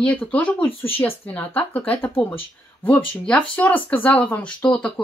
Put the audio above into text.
Это тоже будет существенно, а так какая-то помощь. В общем, я все рассказала вам, что такое.